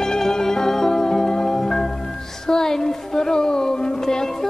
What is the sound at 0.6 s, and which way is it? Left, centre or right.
Music, centre.